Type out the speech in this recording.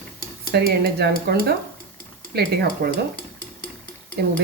ಸರಿ ಎಣ್ಣೆ ಜಾನ್ಕೊಂಡು ಪ್ಲೇಟಿಗೆ ಹಾಕ್ಕೊಳ್ಳೋದು. ನಿಮ್ಗೆ.